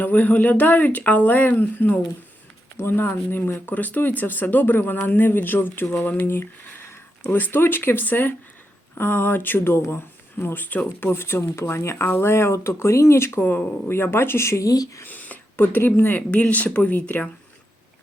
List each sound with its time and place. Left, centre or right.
0.0 s speech: left
15.0 s a sound: left
16.0 s speech: left